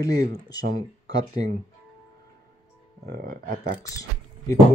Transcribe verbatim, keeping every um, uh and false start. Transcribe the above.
Believe some cutting uh, attacks. It.